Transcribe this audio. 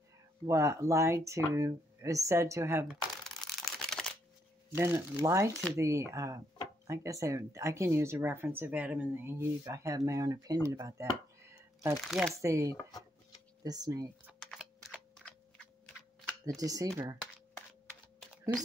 lied to, is said to have been lied to the, I guess I can use a reference of Adam and Eve. I have my own opinion about that. But yes, the snake, the deceiver. Who's